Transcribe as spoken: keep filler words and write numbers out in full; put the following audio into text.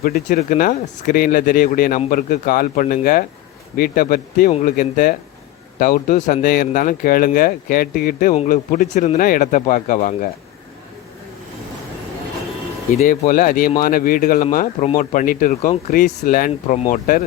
பிடிச்சிருக்குன்னா ஸ்க்ரீனில் தெரியக்கூடிய நம்பருக்கு கால் பண்ணுங்கள். வீட்டை பற்றி உங்களுக்கு எந்த டவுட்டு சந்தேகம் இருந்தாலும் கேளுங்க. கேட்டுக்கிட்டு உங்களுக்கு பிடிச்சிருந்துன்னா இடத்த பார்க்க வாங்க. இதே போல் அதிகமான வீடுகள் நம்ம ப்ரொமோட் பண்ணிகிட்டு இருக்கோம். Greece land promoter.